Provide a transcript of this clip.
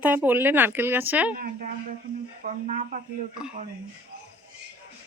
কোথায় পড়লে নারকেল গাছে? না, ডাব এখনো না পাকলে ওটা পড়ে না।